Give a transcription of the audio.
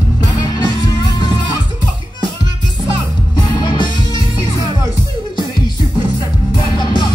I'm a natural disaster walking out of the sun. When the turbo, speed, agility, super strength.